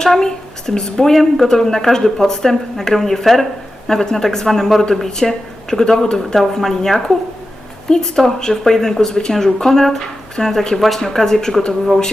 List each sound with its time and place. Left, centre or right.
0.0 s a woman's voice: centre